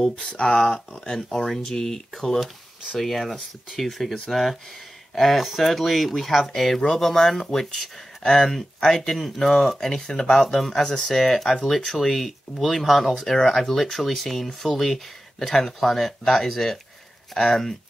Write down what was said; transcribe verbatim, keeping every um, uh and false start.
Bulbs are an orangey colour. So yeah, that's the two figures there. Uh, thirdly, we have a Roboman, which um, I didn't know anything about them. As I say, I've literally, William Hartnell's era, I've literally seen fully the tenth Planet. That is it. Um,